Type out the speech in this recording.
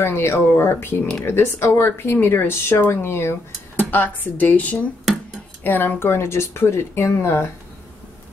The ORP meter. This ORP meter is showing you oxidation, and I'm going to just put it in the